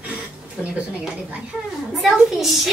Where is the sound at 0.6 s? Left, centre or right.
Centre.